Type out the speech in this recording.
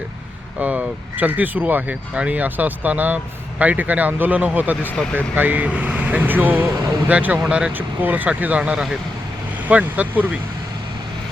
चलती सुरू आहे आणि असं असताना काही ठिकाणी आंदोलनं होता दिसतात आहेत, काही NGO उद्याच्या होणाऱ्या चिपकोसाठी जाणार आहेत. पण तत्पूर्वी